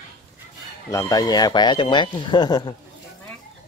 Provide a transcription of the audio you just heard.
Làm tại nhà khỏe trong mát.